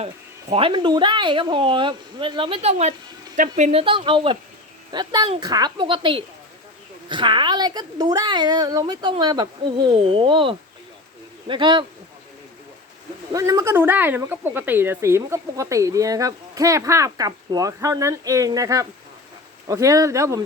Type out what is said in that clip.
ขอให้มันดูได้ก็พอครับเราไม่ต้องมาจำเป็นจะต้องเอาแบบ ตั้งขาปกติ ขาอะไรก็ดูได้นะเราไม่ต้องมาแบบโอ้โห นะครับ มันก็ดูได้นะมันก็ปกตินะสีมันก็ปกติดีนะครับ แค่ภาพกลับหัวเท่านั้นเองนะครับ โอเคแล้วเดี๋ยวผม